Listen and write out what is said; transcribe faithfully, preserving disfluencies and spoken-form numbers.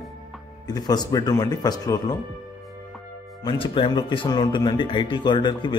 ఇది first bedroom అండి, first ఫ్లోర్లో. మంచి ప్రైమ్ లొకేషన్లో ఉంటుందండి. IT కారిడార్కి.